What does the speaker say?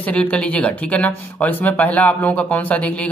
से रीड कर लीजिएगा, ठीक है ना। और इसमें पहला आप लोगों का कौन सा देख लीजिएगा।